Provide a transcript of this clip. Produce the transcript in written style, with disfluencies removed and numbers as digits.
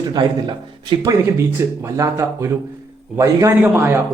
ഉണ്ടായിരുന്നില്ല. പക്ഷെ ഇപ്പൊ എനിക്ക് ബീച്ച് വല്ലാത്ത ഒരു വൈകാരികമായ.